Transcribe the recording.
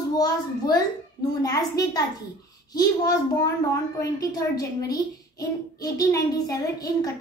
Was well known as Netaji. He was born on 23rd January in 1897 in